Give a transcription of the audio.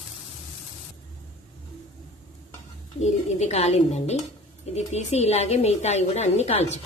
ఇది కాలిందండి. ఇది తీసి ఇలాగే మిగతాయి కూడా అన్ని కాల్చుకోవాలి.